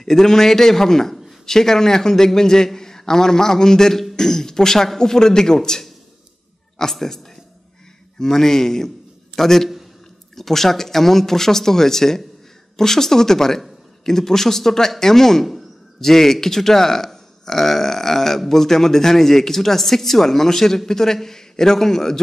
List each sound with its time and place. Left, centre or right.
0.0 s a woman's voice: centre